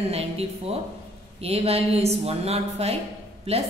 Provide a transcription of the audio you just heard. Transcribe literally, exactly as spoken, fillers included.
Ninety-four, A value is one hundred five plus.